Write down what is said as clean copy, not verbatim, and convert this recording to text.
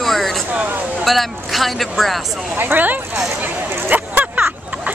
But I'm kind of brassy. Really?